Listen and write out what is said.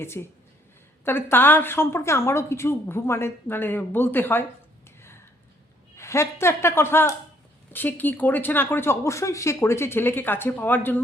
তাহলে তার সম্পর্কে আমারও কিছু মানে মানে বলতে হয়। এক তো একটা কথা, সে কি করেছে না করেছে, অবশ্যই সে করেছে ছেলেকে কাছে পাওয়ার জন্য।